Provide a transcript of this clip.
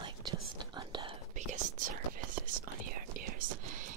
Like just on the biggest surfaces on your ears.